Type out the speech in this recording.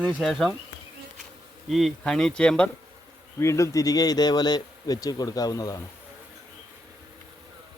ശേഷം ഈ honey chamber വീണ്ടും തിരികെ ഇതേപോലെ വെച്ച് കൊടുക്കാവുന്നതാണ്.